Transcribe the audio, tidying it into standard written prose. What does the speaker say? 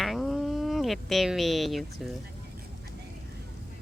งเฮ็ดเตเวอยู่สู